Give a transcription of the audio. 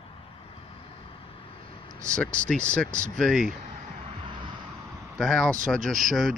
66V. The house I just showed